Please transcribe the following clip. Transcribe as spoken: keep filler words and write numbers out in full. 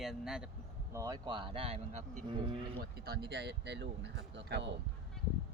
ยนน่าจะร้อยกว่าได้มั้งครับที่ปลูกทั้งหมดที่ตอนนี้ได้ได้ลูกนะครับ แล้วก็ ครับผม